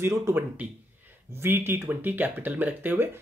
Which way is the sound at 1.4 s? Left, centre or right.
Right.